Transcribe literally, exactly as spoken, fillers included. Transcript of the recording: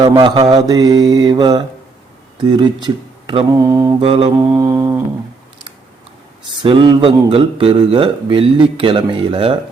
மகாதேவ. திருச்சிற்றம்பலம். செல்வங்கள் பெருக வெள்ளிக்கிழமையில.